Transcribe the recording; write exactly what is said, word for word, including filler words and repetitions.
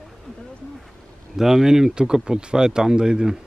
Да, знам. Да минем тук по това и там да идем.